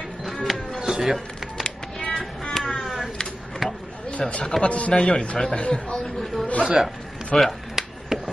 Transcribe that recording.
終了。あ、じゃあ逆パチしないようにって言われた。嘘や。そうや。